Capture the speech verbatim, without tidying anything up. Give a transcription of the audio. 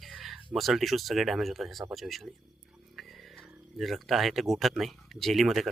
Muscle tissues सगळे damage होतात ह्या सापाच्या विषाने. जे रक्त आहे ते गोठत नाही, जेलीमध्ये.